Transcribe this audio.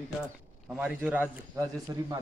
हमारी जो राजेश्वरी।